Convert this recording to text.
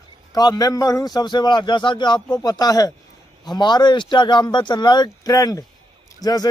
का मेंबर हूँ सबसे बड़ा। जैसा कि आपको पता है, हमारे इंस्टाग्राम पर चल रहा है एक ट्रेंड, जैसे।